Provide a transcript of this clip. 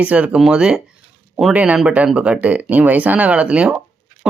வயசில் இருக்கும்போது உன்னுடைய நண்பர்கிட்ட அன்பு காட்டு. நீ வயசான காலத்துலேயும்.